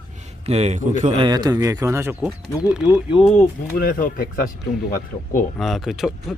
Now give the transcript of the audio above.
예, 모르겠어요. 예, 하여튼 예, 교환하셨고. 요 부분에서 140 정도가 들었고. 아, 그